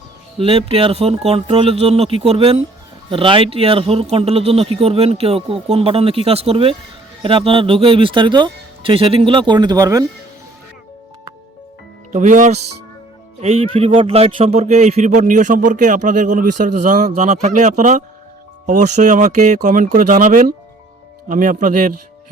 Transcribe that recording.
Left earphone কন্ট্রোলের জন্য কি করবেন, রাইট ইয়ারফোন কন্ট্রোলের জন্য কি করবেন, কোন বাটনে কী কাজ করবে, এটা আপনারা ঢুকে বিস্তারিত সেই সেটিংগুলো করে নিতে পারবেন। তো ভিউয়ার্স, এই ফ্রিবড লাইট সম্পর্কে, এই ফ্রিবড নিও সম্পর্কে আপনাদের কোনো বিস্তারিত জানা থাকলে আপনারা অবশ্যই আমাকে কমেন্ট করে জানাবেন, আমি আপনাদের।